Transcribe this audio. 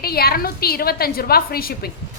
225 ரூபா, free shipping.